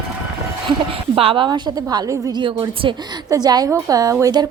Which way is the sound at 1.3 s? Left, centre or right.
Right.